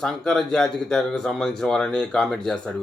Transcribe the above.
సంకర జాతికి తెగకు సంబంధించిన వారని కామెంట్ చేస్తాడు.